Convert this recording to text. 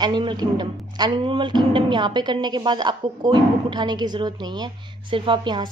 Animal kingdom. Animal kingdom यहाँ पे करने के बाद आपको कोई बुक उठाने की ज़रूरत नहीं है, सिर्फ आप यहाँ।